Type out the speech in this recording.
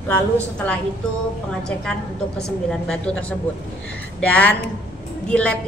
Lalu setelah itu pengecekan untuk ke-9 batu tersebut. Dan di lab.